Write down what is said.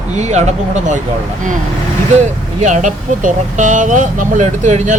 ഈ അടപ്പും കൂടെ നോക്കിക്കൊള്ളണം. ഇത് ഈ അടപ്പ് തുറക്കാതെ നമ്മൾ എടുത്തു കഴിഞ്ഞാൽ.